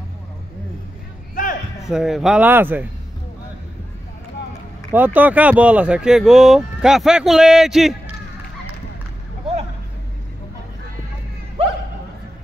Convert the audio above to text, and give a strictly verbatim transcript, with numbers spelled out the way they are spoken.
Zé, vai lá, Zé. Pode tocar a bola, Zé. Que gol. Café com leite.